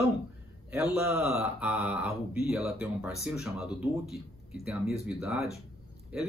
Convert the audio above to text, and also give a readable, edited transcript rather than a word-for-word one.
Então, a Rubi, ela tem um parceiro chamado Duque, que tem a mesma idade.